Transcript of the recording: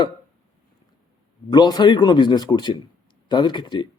গ্লসারির কোনো বিজনেস করছেন তাদের ক্ষেত্রে।